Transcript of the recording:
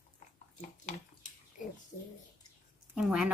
Em ngồi ăn.